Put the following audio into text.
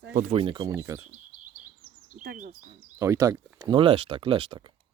Podwójny komunikat. I tak zostań. O i tak, no leż tak, leż tak.